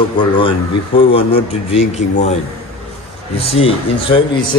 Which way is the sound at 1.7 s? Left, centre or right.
Centre.